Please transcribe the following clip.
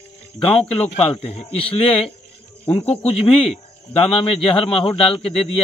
गांव के लोग पालते हैं, इसलिए उनको कुछ भी दाना में जहर माहौर डाल के दे दिया।